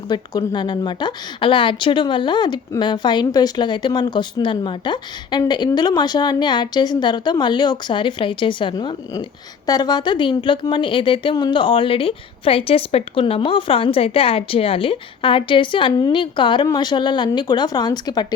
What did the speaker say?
పెట్టుకుంటున్నాను అనమాట. అలా యాడ్ చేయడం వల్ల అది ఫైన్ పేస్ట్ లాగా అయితే మనకు వస్తుందన్నమాట. అండ్ ఇందులో మసాలా అన్నీ యాడ్ చేసిన తర్వాత మళ్ళీ ఒకసారి ఫ్రై చేశాను. తర్వాత దీంట్లోకి మనం ఏదైతే ముందు ఆల్రెడీ ఫ్రై చేసి పెట్టుకున్నామో ఆ ఫ్రాన్స్ అయితే యాడ్ చేయాలి. యాడ్ చేసి అన్ని కారం మసాలాలు అన్నీ కూడా ఫ్రాన్స్కి పట్టి.